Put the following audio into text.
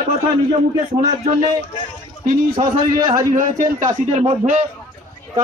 কথা নিজ মুখে শোনার জন্য তিনি সশরীরে হাজির হয়েছেন চাষিদের মধ্যে।